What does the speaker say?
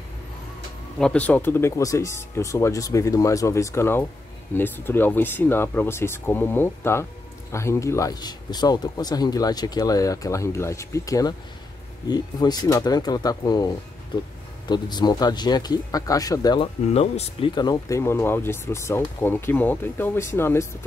Olá pessoal, tudo bem com vocês? Eu sou o Adilson, bem-vindo mais uma vez ao canal. Nesse tutorial vou ensinar para vocês como montar a ring light. Pessoal, tô com essa ring light aqui, ela é aquela ring light pequena. E vou ensinar, tá vendo que ela tá com toda desmontadinha aqui. A caixa dela não explica, não tem manual de instrução como que monta. Então eu vou ensinar nesse tutorial.